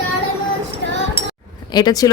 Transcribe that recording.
এটা ছিল।